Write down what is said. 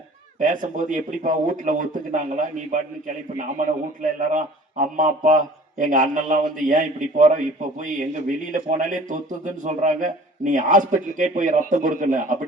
பேசும்போது எப்படிப்பா வீட்டுல ஒத்துக்கினாங்களா, நீ பாட்டுன்னு கிளம்பி. நாம வீட்டுல எல்லாரும் அம்மா அப்பா எங்க அண்ணன்லாம் வந்து ஏன் இப்படி போற, இப்ப போய் எங்க வெளியில போனாலே தொத்துதுன்னு சொல்றாங்க, நீ ஹாஸ்பிட்டலுக்கே போய் ரத்தம் கொடுக்கணும் அப்படி.